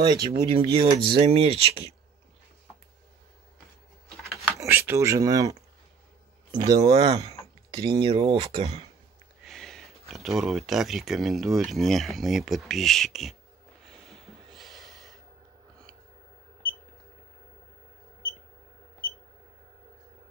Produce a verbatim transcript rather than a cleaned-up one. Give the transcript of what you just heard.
Давайте будем делать замерчики. Что же нам дала тренировка, которую так рекомендуют мне мои подписчики.